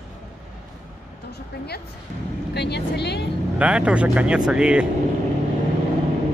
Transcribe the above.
Это уже конец? Конец аллеи? Да, это уже конец аллеи.